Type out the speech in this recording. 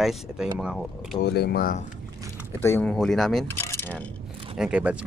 Guys, ito yung mga huli, ito yung huli namin. Ayan. Ayan kay Buds.